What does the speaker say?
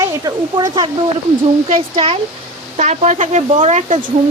এটা উপরে থাকবে ওরকম ঝুমকা স্টাইল, তারপরে থাকবে বড় একটা।